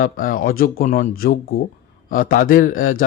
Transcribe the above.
অযোগ্য নন, যোগ্য, তাদের।